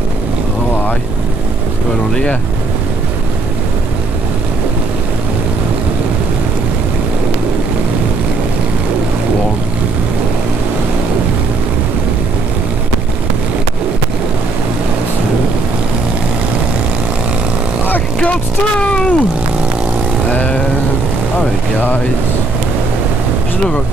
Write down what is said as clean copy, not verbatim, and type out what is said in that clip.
Oh, aye. What's going on here? One. Two. I can go two! Alright guys. Just another.